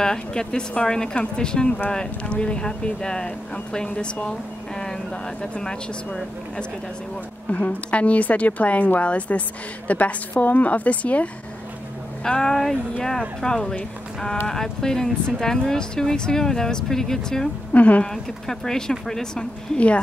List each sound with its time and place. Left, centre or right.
0.0 s a woman's voice: centre
7.5 s a woman's voice: left
12.3 s a woman's voice: centre
17.7 s a woman's voice: left
18.1 s speech: centre